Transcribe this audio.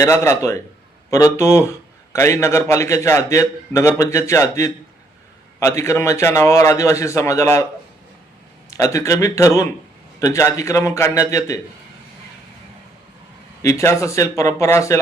शहरात राहतोय, परंतु काही नगरपालिकेच्या हद्दीत, नगरपंचायतच्या हद्दीत अतिक्रमणाच्या नावावर आदिवासी समाजाला अतिक्रमित ठरवून त्यांचे अतिक्रमण काढण्यात येते. इतिहास असेल, परंपरा असेल.